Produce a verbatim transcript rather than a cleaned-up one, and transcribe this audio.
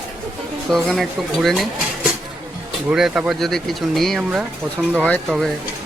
তো ওখানে একটু ঘুরে নিই, ঘুরে তারপর যদি কিছু নিই আমরা পছন্দ হয় তবে।